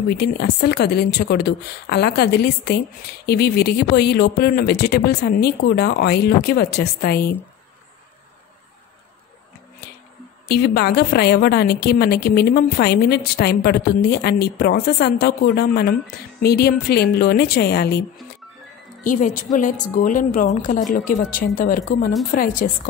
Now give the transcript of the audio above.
వీటిని అస్సలు కదిలించకూడదు. అలా కదిలిస్తే ఇవి విరిగిపోయి లోపల ఉన్న వెజిటేబుల్స్ అన్నీ కూడా ఆయిల్లోకి వచ్చేస్తాయి. ఇవి బాగా ఫ్రై అవ్వడానికి మనకి minimum 5 minutes time పడుతుంది. అండ్ ఈ ప్రాసెస్ అంతా కూడా మనం మీడియం ఫ్లేమ్లోనే చేయాలి. ఈ veg bullets golden brown కలర్లోకి వచ్చేంత వరకు మనం ఫ్రై చేసుకోవాలి.